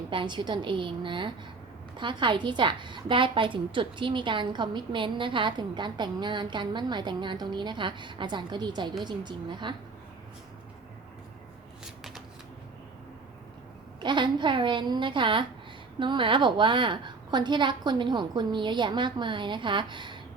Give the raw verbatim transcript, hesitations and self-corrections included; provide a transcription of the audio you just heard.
แปลงชีวิตตนเองนะ ถ้าใครที่จะได้ไปถึงจุดที่มีการ commitment นะคะ ถึงการแต่งงาน การมั่นหมายแต่งงานตรงนี้นะคะ อาจารย์ก็ดีใจด้วยจริง ๆ นะคะ Grandparent นะคะ น้องหมาบอกว่าคนที่รักคุณเป็นห่วงคุณมีเยอะแยะมากมายนะคะ